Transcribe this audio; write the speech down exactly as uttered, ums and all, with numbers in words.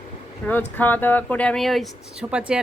রোজ খাওয়া দাওয়া করে আমি ওই সোফা চেয়ার।